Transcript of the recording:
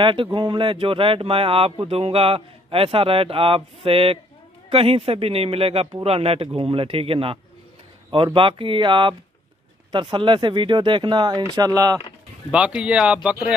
Net घूम लें, जो रेट मैं आपको दूंगा ऐसा रेट आपसे कहीं से भी नहीं मिलेगा, पूरा नेट घूम ले, ठीक है ना। और बाकी आप तसल्ली से वीडियो देखना इंशाल्लाह। बाकी ये आप बकरे।